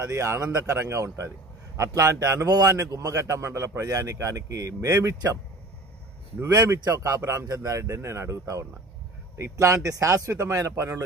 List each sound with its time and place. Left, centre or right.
0.0 s a man's voice: right
2.4 s a man's voice: right
6.4 s a man's voice: right